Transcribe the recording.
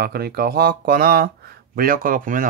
그러니까 화학과나 물리학과가 보면.